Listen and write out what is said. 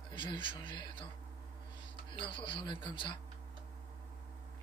Je vais changer, attends. Non, faut que je remette comme ça.